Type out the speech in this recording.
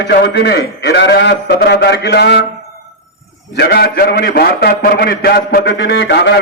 वतीने येणाऱ्या 17 तारखेला जगात जर्मनी, भारतात परभणी, त्याच पद्धतीने घागरा.